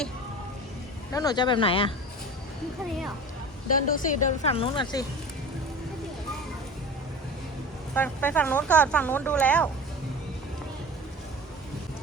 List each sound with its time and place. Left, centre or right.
1.1 s speech: centre
3.8 s a woman's voice: left
7.9 s speech: centre